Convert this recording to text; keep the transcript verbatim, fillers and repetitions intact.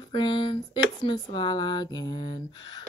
Friends, it's Miss Lala again.